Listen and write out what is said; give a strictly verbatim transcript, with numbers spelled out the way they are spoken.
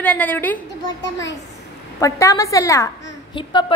പേരെന്താ ഇവിടെ? പൊട്ടാമസ് അല്ല, ഹിപ്പ.